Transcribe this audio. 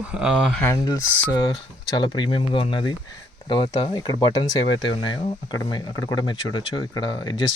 Handles చాలా ప్రీమియంగా ఉన్నది. తర్వాత ఇక్కడ బటన్స్ ఏవైతే ఉన్నాయో అక్కడ కూడా మీరు చూడొచ్చు. ఇక్కడ అడ్జస్ట్.